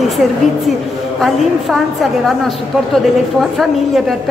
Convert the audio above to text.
I servizi all'infanzia che vanno a supporto delle famiglie per